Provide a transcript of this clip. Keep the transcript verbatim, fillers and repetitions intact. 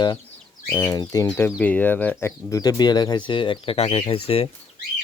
তিনটা বিড়াল, এক দুইটা বিড়ালে খাইছে, একটা কাকে খাইছে।